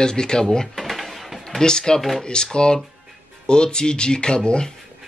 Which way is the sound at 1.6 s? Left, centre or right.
Centre.